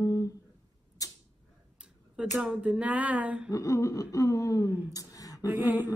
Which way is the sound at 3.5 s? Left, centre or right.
Left.